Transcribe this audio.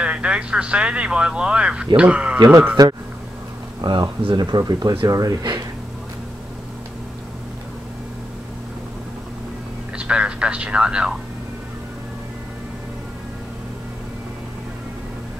Thanks for saving my life. You look 30. Well, this is an appropriate place here already. It's better, it's best you not know.